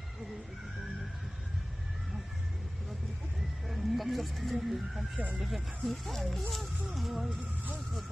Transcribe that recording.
К актерской группе вообще он даже не.